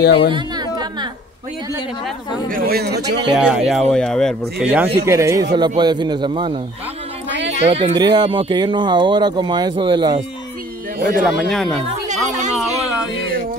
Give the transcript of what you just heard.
Ya, bueno. Ya voy a ver, porque Jan si quiere ir, solo puede fin de semana. Pero tendríamos que irnos ahora como a eso de las 3 de la mañana. Vámonos ahora.